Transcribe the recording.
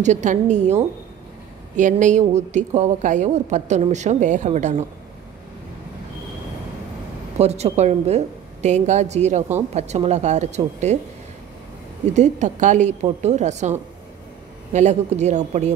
கொஞ்சம் தண்ணியும் எண்ணெயும் ஊற்றி கோவக்காயை ஒரு 10 நிமிஷம் வேக விடணும். பொரிச்ச குழம்பு, தேங்காய், ஜீரகம், பச்சை மிளகாய் அரைச்சி விட்டு, இது தக்காளி போட்டு ரசம், மிளகு ஜீரக பொடியை.